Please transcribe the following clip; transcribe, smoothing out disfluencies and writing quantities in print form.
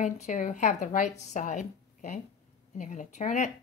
Going to have the right side, okay, and you're going to turn it.